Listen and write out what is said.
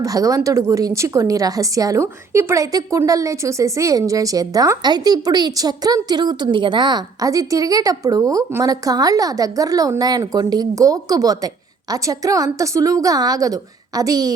భగవంతుడి గురించి కొన్ని రహస్యాలు. ఇప్పుడైతే కుండల్నే చూసేసి ఎంజాయ్ చేద్దాం. అయితే ఇప్పుడు ఈ చక్రం తిరుగుతుంది కదా, అది తిరిగేటప్పుడు మన కాళ్ళు ఆ దగ్గరలో ఉన్నాయనుకోండి గోక్కుపోతాయి. ఆ చక్రం అంత సులువుగా ఆగదు. అది.